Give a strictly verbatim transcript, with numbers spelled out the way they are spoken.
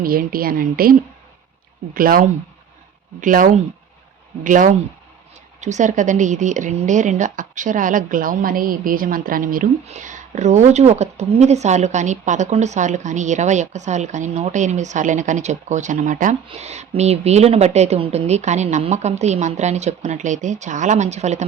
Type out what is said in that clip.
ఏంటి అని అంటే గ్లౌం గ్లౌం గ్లౌం. చూసారు కదండి, ఇది రెండే రెండు అక్షరాల గ్లౌం అనే ఈ బీజ మంత్రాన్ని మీరు రోజు ఒక తొమ్మిది సార్లు కానీ, పదకొండు సార్లు కానీ, ఇరవై ఒక్క సార్లు కానీ, నూట ఎనిమిది సార్లు అయినా కానీ చెప్పుకోవచ్చు అనమాట. మీ వీలును బట్టి అయితే ఉంటుంది. కానీ నమ్మకంతో ఈ మంత్రాన్ని చెప్పుకున్నట్లయితే చాలా మంచి ఫలితం.